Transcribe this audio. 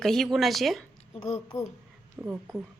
ही कुणाची आहे? Goku. Goku.